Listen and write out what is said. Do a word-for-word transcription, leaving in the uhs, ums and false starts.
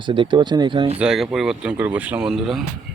দেখতে পাচ্ছেন এখানে জায়গা পরিবর্তন করে বসলাম বন্ধুরা।